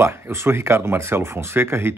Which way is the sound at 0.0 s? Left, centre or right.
Right.